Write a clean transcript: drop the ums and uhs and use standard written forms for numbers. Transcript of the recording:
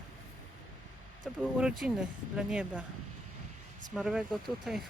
To były urodziny dla nieba, zmarłego tutaj w